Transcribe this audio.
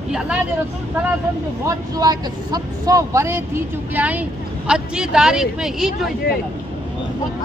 هي الله جي رسول صلي الله عليه وسلم جو معجزو آهي ڪه 700 ورهيه ٿي چڪيا آهن، اڄ جي تاريخ ۾ هي جو ڪلر.